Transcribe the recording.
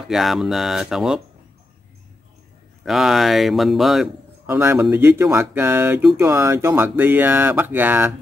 Gà mình xào mướp. Rồi mình bơi hôm nay mình với chú Mật, chú chó Mật đi bắt gà.